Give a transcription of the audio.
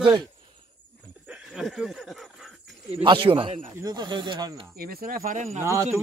আসিও না। এই বেচারায় পারেন না।